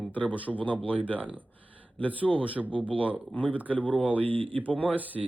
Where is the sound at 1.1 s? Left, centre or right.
Right.